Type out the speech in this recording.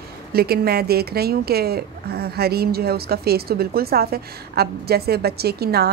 लेकिन मैं देख रही हूँ कि हरीम जो है उसका फेस तो बिल्कुल साफ़ है। अब जैसे बच्चे की नाक।